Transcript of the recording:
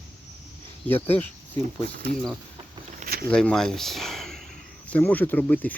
Я теж цим постійно займаюся. Це можуть робити.